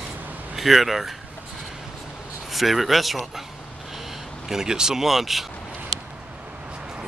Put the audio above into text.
Here at our favorite restaurant. Gonna get some lunch.